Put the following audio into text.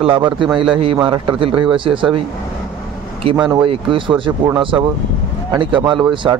लाभार्थी महिला ही महाराष्ट्रातील रहिवासी असावी, किमान वय 21 वर्षे पूर्ण असावं आणि कमाल वय 60.